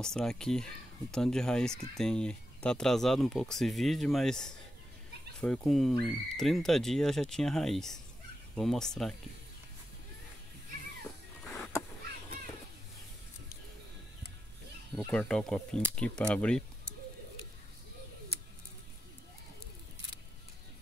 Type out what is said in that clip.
Mostrar aqui o tanto de raiz que tem. Tá atrasado um pouco esse vídeo, mas foi com 30 dias já tinha raiz. Vou mostrar aqui. Vou cortar o copinho aqui para abrir.